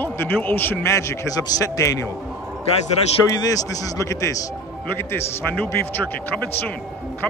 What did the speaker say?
The new Ocean Magic has upset Daniel. Guys, did I show you this? Look at this. Look at this. It's my new beef jerky. Coming soon.